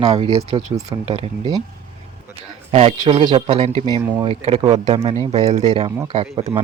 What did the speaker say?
నా వీడియోస్లో చూస్తుంటారండి. యాక్చువల్గా చెప్పాలంటే మేము ఇక్కడికి వద్దామని బయలుదేరాము. కాకపోతే మన